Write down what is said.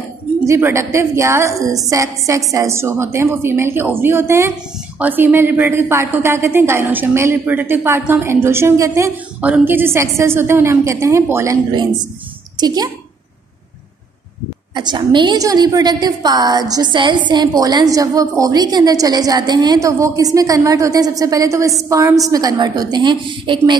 Reproductive या sex cells जो होते हैं वो फीमेल के ओवरी होते हैं और female reproductive part को क्या कहते हैं? Gynoecium. Male reproductive part को हम एंड्रोशियम कहते हैं और उनके जो सेक्स सेल्स होते हैं उन्हें हम कहते हैं पोलन ग्रेन्स। ठीक है। अच्छा, मेल जो रिप्रोडक्टिव जो सेल्स हैं पोलन्स, जब वो ओवरी के अंदर चले जाते हैं तो वो किस में कन्वर्ट होते हैं? सबसे पहले तो वो स्पर्म्स में कन्वर्ट होते हैं। एक।